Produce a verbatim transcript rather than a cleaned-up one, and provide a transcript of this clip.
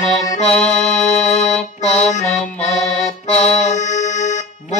म प प म म प।